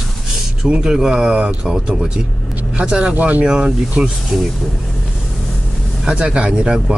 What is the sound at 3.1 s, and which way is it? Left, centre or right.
Speech, right.